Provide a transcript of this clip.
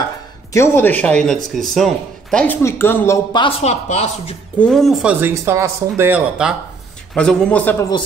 Que eu vou deixar aí na descrição, tá explicando lá o passo a passo de como fazer a instalação dela, tá? Mas eu vou mostrar para vocês.